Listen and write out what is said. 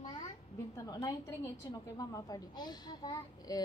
Bintano. Nei, trenger ikke noe, mamma er ferdig. Pappa.